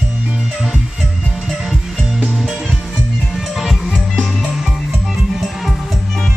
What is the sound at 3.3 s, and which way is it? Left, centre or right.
Music, centre.